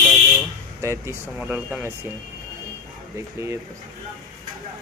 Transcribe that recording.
जो 3300 मॉडल का मशीन देख लीजिए। तो।